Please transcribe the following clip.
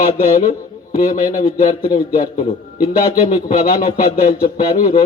ఉపాధ్యాయులు, ప్రియమైన విద్యార్థిని విద్యార్థులు, ఇందాకే మీకు ప్రధాన ఉపాధ్యాయులు చెప్పారు. ఈ రోజు.